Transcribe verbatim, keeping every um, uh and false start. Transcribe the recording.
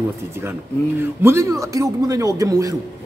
Ti njiganu. Mũthenya ũyũ akĩrĩ ũngĩ, mũthenya ũngĩ mwerũ.